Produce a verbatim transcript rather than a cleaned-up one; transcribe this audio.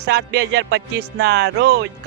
સાત બે હજાર પચીસના રોજ.